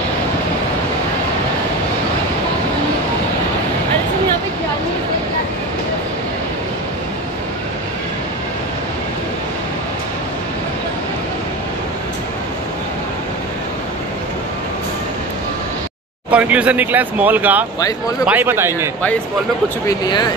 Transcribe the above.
Conclusion निकला इस mall का। भाई, इस मॉल में कुछ भी नहीं है। भाई बताएंगे। भाई इस मॉल में कुछ भी नहीं है।